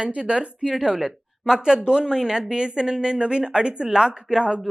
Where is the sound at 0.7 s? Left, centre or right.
Centre.